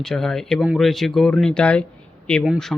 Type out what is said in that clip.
হয় এবং রয়েছে গৌর নিতাই এবং।